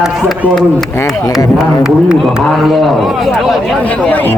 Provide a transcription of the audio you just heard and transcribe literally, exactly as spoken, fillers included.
สกล อ่ะนะครับ สุพรรณบุรีก็ผ่านแล้ว